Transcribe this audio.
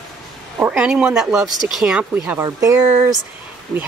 Or anyone that loves to camp. We have our bears. We